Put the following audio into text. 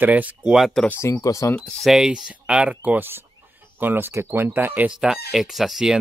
3, 4, 5, son 6 arcos con los que cuenta esta ex hacienda.